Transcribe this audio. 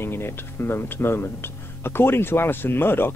In it from moment to moment. According to Alison Murdoch,